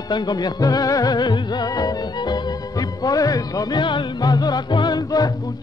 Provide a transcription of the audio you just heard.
Tango mi estrella, y por eso mi alma llora cuando escucha.